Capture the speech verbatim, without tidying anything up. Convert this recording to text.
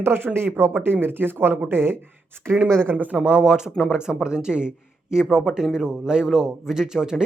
Interest ఉండి ఈ property మీరు తీసుకోవాలనుకుంటే స్క్రీన్ మీద కనిపిస్తున్న మా వాట్సాప్ నెంబర్కి సంప్రదించి ఈ ప్రాపర్టీని మీరు లైవ్లో విజిట్ చేయవచ్చండి.